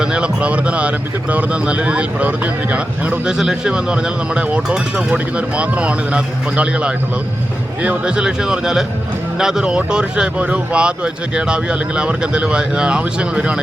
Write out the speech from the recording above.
ഉടനീളം പ്രവർത്തനം ആരംഭിച്ച് പ്രവർത്തനം നല്ല രീതിയിൽ പ്രവർത്തിച്ചുകൊണ്ടിരിക്കുകയാണ്. ഞങ്ങളുടെ ഉദ്ദേശ ലക്ഷ്യം എന്ന് പറഞ്ഞാൽ നമ്മുടെ ഓട്ടോറിക്ഷ ഓടിക്കുന്നവർ മാത്രമാണ് ഇതിനകത്ത് പങ്കാളികളായിട്ടുള്ളത്. ഈ ഉദ്ദേശ ലക്ഷ്യം എന്ന് പറഞ്ഞാൽ ഇതിനകത്തൊരു ഓട്ടോറിക്ഷ ഇപ്പോൾ ഒരു ഭാഗത്ത് വെച്ച് കേടാവുകയോ അല്ലെങ്കിൽ അവർക്ക് എന്തെങ്കിലും ആവശ്യങ്ങൾ വരികയാണെങ്കിൽ.